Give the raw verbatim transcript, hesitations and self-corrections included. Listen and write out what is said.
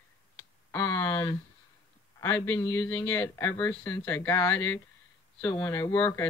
Um, I've been using it ever since I got it. So when I work, I